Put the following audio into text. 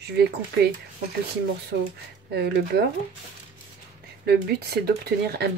Je vais couper en petits morceaux le beurre. Le but, c'est d'obtenir un